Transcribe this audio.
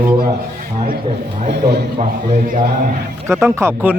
หายเจ็บหายจนปักเลยจ้า ก็ต้องขอบคุณ